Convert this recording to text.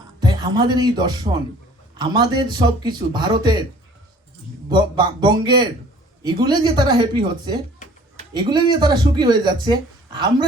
তাই আমাদের এই দর্শন, আমাদের সব কিছু ভারতের, বঙ্গের, এগুলো যে তারা হ্যাপি হচ্ছে, এগুলো নিয়ে তারা সুখী হয়ে যাচ্ছে। আমরা।